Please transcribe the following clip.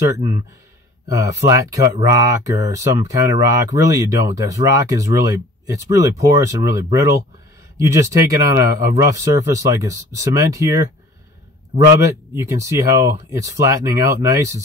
Certain flat cut rock or some kind of rock. Really, you don't. This rock is really, it's really porous and really brittle. You just take it on a rough surface like a cement here, rub it. You can see how it's flattening out nice.